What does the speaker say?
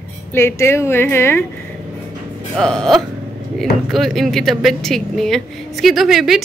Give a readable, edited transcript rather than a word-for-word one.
लेटे हुए हैं। इनकी तबीयत ठीक नहीं है। इसकी तो फिर भी।